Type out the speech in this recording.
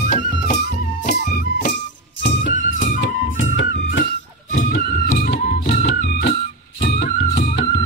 (no speech)